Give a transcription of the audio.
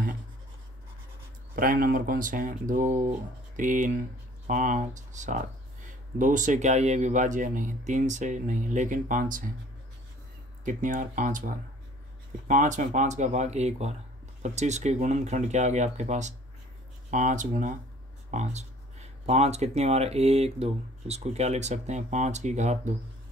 है। Prime number कौन से हैं? 2, 3, 5, 7। 2 से क्या ये विभाज्य नहीं, 3 से नहीं, लेकिन 5 से हैं। कितनी बार? 5 बार। फिर 5 में 5 का भाग एक बार। 25 के गुणनखंड क्या आ गया आपके पास? 5 गुणा 5। 5 कितनी बार है? 1, 2। तो इसको क्या लिख सकते हैं? 5 की घात 2।